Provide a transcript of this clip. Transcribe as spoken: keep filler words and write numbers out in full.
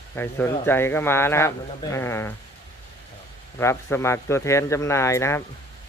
ใครสนใจก็มานะครับอ่า รับสมัครตัวแทนจำหน่ายนะครับ